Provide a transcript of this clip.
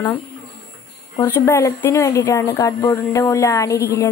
കുറച്ച് ബലത്തിന് വേണ്ടിയിട്ടാണ്. കാർഡ്ബോർഡിന്റെ മുകളിൽ ആണിരിക്കില്ല.